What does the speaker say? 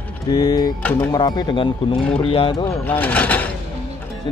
Di Gunung Merapi dengan Gunung Muria itu lain.